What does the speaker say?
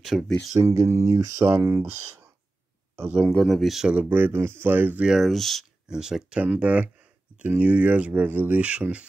To be singing new songs as I'm going to be celebrating 5 years in September, the New Year's Revolution.